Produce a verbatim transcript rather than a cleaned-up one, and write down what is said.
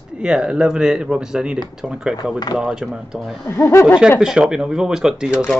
Yeah, I love it. Robin says, I need a tonic credit card with large amount on it. Well, check the shop. You know, we've always got deals on.